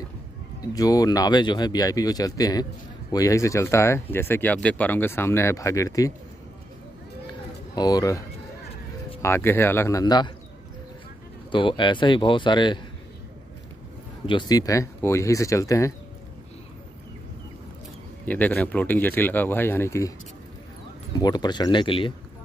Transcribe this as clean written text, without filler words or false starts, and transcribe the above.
जो नावें जो हैं VIP जो चलते हैं वो यहीं से चलता है। जैसे कि आप देख पा रहे होंगे सामने है भागीरथी और आगे है अलकनंदा। तो ऐसे ही बहुत सारे जो शिप हैं वो यहीं से चलते हैं। ये देख रहे हैं फ्लोटिंग जेटी लगा हुआ है, यानी कि बोट पर चढ़ने के लिए।